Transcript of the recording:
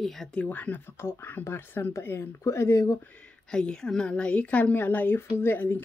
Iyo haddii wax nafaqo xambaarsanba ku adeego. Haye, ana Allah ii kaalmay, Allah ii fududay adinka.